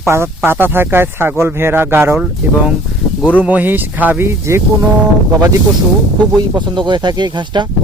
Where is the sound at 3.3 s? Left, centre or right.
Centre.